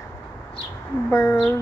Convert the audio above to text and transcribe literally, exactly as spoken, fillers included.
Bird.